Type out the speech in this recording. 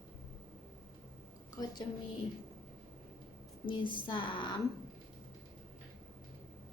ก็จะมี 3